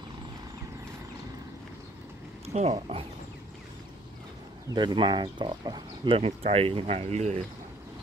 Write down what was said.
ก็ เดินมาก็เริ่มไกลมาเรื่อย